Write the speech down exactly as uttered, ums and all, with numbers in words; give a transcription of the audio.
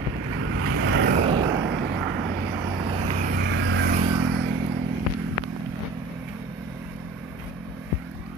(no speech)